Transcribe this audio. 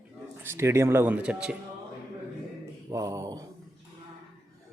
Stadium లాగా ఉంది church. Wow.